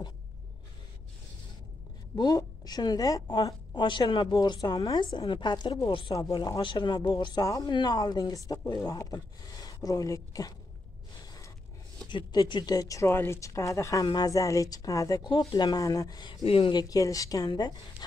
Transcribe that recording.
Bu shunda oshirma bo'g'irsoq emas, patir bo'g'irsoq bo'ladi. Oshirma bo'g'irsog'i bundan oldingisida qo'yib yubordim rolikka. Juda juda chiroyli chiqadi, ham mazali chiqadi. Ko'plar mani uyimga kelishganda.